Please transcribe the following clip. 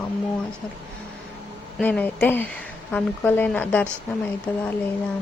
అమ్మో అసలు నేనైతే అనుకోలేను దర్శనం అవుతుందా లేదా.